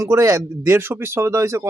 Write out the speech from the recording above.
করে 150 পিস সবেদা হয়েছে।